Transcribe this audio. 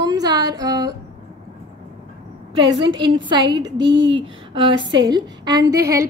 Are present inside the cell and they help